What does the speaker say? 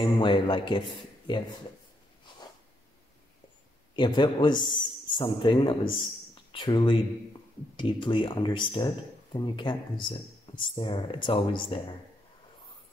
Way, like if it was something that was truly deeply understood, then you can't lose it. It's there. It's always there.